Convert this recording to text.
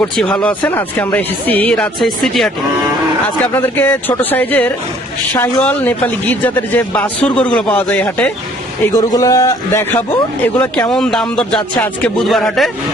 করছি ভালো আছেন। আজকে আমরা এসেছি রাজশাহী সিটি হাটে। আজকে আপনাদেরকে ছোট সাইজের শাহিওয়াল নেপালি গির জাতের যে বাছুর গরুগুলো পাওয়া যায় এই হাটে, এই গরুগুলো দেখাবো। এগুলো কেমন দাম দর যাচ্ছে আজকে বুধবার হাটে।